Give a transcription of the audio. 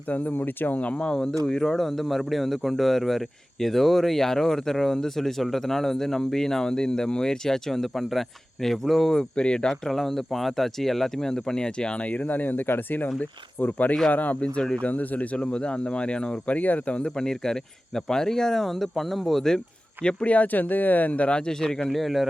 வந்து முடித்து அவங்க அம்மாவை வந்து உயிரோடு வந்து மறுபடியும் வந்து கொண்டு வருவார். ஏதோ ஒரு யாரோ ஒருத்தரை வந்து சொல்கிறதுனால வந்து நம்பி நான் வந்து இந்த முயற்சியாச்சும் வந்து பண்ணுறேன். எவ்வளோ பெரிய டாக்டரெல்லாம் வந்து பார்த்தாச்சு, எல்லாத்தையுமே வந்து பண்ணியாச்சு. ஆனால் இருந்தாலும் வந்து கடைசியில் வந்து ஒரு பரிகாரம் அப்படின்னு சொல்லிட்டு வந்து சொல்லும்போது அந்த மாதிரியான ஒரு பரிகாரத்தை வந்து பண்ணியிருக்காரு. இந்த பரிகாரம் வந்து பண்ணும்போது எப்படியாச்சும் வந்து இந்த ராஜேஸ்வரி கண்லேயோ இல்லை.